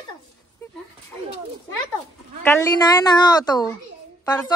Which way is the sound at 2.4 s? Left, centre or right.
Centre.